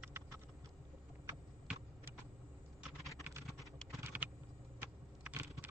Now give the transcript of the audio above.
(no speech)